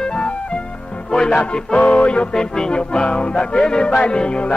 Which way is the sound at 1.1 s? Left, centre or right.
Centre.